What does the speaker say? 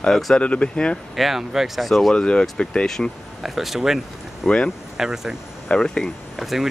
Are you excited to be here? Yeah, I'm very excited. So what is your expectation? I expect to win. Win? Everything. Everything? Everything we